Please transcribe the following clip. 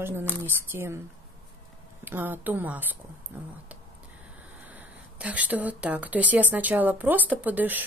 Можно нанести ту маску. Вот. Так что вот так. То есть я сначала просто подышу.